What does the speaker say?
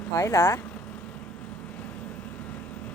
ถอยเหรอ